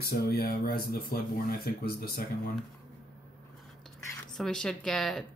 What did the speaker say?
So, yeah, Rise of the Floodborn, I think, was the second one. So we should get